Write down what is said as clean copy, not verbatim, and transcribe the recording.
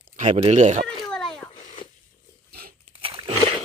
ให้ไปเรื่อยๆครับ ไปดูอะไรอ่ะ